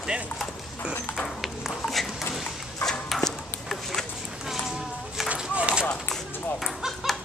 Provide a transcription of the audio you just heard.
Damn it.